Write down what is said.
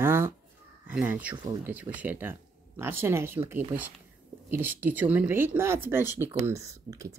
هنا نشوفوا ولدات واش هذا، ما عرفتش أنا علاش ما كيبغيش. الا شديتو من بعيد ما تبانش لكم الكتاب.